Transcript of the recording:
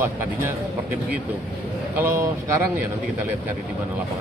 Tadinya seperti begitu. Kalau sekarang ya nanti kita lihat cari di mana lapangan.